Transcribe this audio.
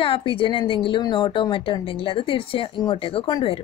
ആ പിജൻ എന്തെങ്കിലും നോട്ടോ മറ്റോ ഉണ്ടെങ്കിൽ അത് തിരിച്ച് ഇങ്ങോട്ടേക്ക് കൊണ്ടുവരും.